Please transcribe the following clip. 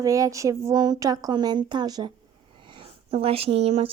Jak się włącza komentarze. No właśnie, nie macie.